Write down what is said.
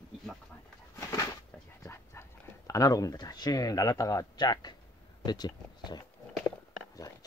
이만큼. 자, 아날로그입니다. 자, 싱 날랐다가 쫙 됐지. 자.